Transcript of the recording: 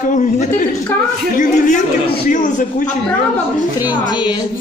Вот этот каст. Ювелирки купила за кучу Оправа глухая. Трындец.